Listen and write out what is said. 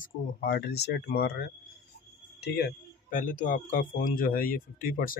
इसको hard reset मार रहे हैं, ठीक है। पहले तो आपका फ़ोन जो है ये 50%